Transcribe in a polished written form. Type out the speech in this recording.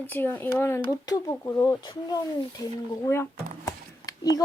지금 이거는 노트북으로 충전이 되는 거고요. 이거.